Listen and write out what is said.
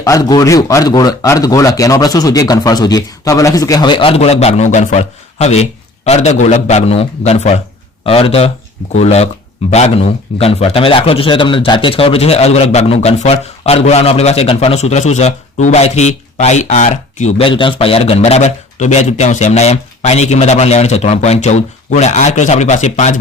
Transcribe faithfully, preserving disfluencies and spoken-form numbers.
અર્ધગોળ રહ્યું, અર્ધગોળ અર્ધગોલક, એનો આપણે શું શોધીએ? ઘનફળ શોધીએ. તો આપણે લખીશું કે હવે અર્ધગોલક ભાગનું ઘનફળ. હવે અર્ધગોલક ભાગનું ઘનફળ, અર્ધગોલક ભાગનું ઘનફળ. તમે દાખલો જોશો તો તમને જાતે જ ખબર પડશે. અર્ધગોલક ભાગનું ઘનફળ, અર્ધગોળાનું આપણી પાસે ઘનફળનું સૂત્ર શું છે? Two by three pi r cube, બે તૃતીયાંશ પાઈ આર ઘન, બરાબર? તો બે તૃતીયાંશ એમના એમ, પાઈની કિંમત આપણે લેવાની છે ત્રણ પોઈન્ટ ચૌદ, ગુણ્યા આર કેટલો છે આપણી પાસે? પાંચ.